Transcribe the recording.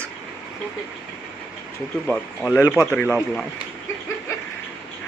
చూపి బాగు, వాళ్ళు వెళ్ళిపోతారు ఈ లోపల.